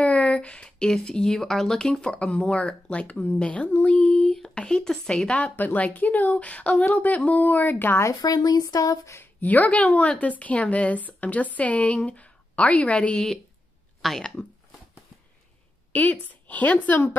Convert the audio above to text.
If you are looking for a more like manly, I hate to say that, but like, you know, a little bit more guy friendly stuff, you're gonna want this canvas. I'm just saying, are you ready? I am. It's Handsome.